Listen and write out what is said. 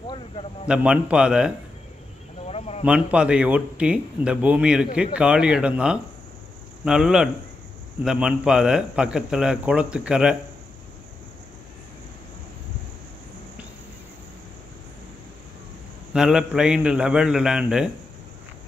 இந்த மண் பாதையை ஒட்டி இந்த பூமி இருக்குது. காலி இடம்தான். நல்ல இந்த மண் பாதை, பக்கத்தில் குளத்துக்கரை. நல்ல plain level land.